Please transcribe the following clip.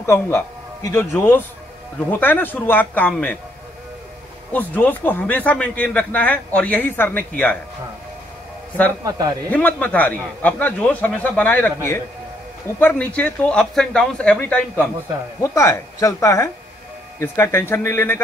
कहूंगा कि जो जोश जो होता है ना शुरुआत काम में, उस जोश को हमेशा मेंटेन रखना है और यही सर ने किया है। हाँ। सर हिम्मत मत हारिए, हिम्मत मत हारिए, अपना जोश हमेशा बनाए रखिए। ऊपर नीचे तो ups and downs every time come होता है, चलता है, इसका टेंशन नहीं लेने का।